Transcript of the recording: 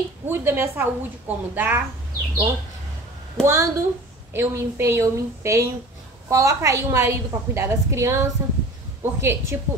Cuido da minha saúde como dá, tá bom? Quando eu me empenho, eu me empenho. Coloca aí o marido pra cuidar das crianças, porque, tipo,